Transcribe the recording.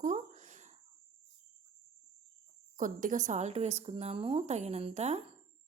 కొద్దిగా సాల్ట్ వేసుకుందాము తగినంత.